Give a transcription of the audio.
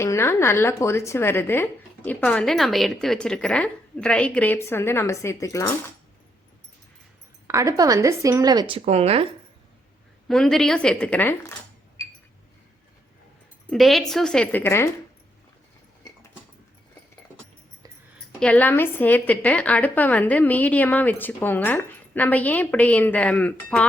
நல்லா கொதிச்சு வருது. இப்போ வந்து நம்ம எடுத்து வச்சுருக்கிற ட்ரை கிரேப்ஸ் வந்து நம்ம சேர்த்துக்கலாம். அடுப்பை வந்து சிம்மில் வச்சுக்கோங்க. முந்திரியும் சேர்த்துக்கிறேன், டேட்ஸும் சேர்த்துக்கிறேன். எல்லாமே சேர்த்துட்டு அடுப்பை வந்து மீடியமாக வச்சுக்கோங்க. நம்ம ஏன் இப்படி இந்த